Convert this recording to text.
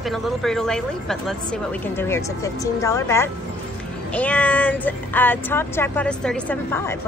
Been a little brutal lately, but let's see what we can do here. It's a $15 bet. And top jackpot is 37.5.